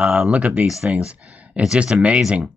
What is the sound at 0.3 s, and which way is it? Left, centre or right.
Speech, right.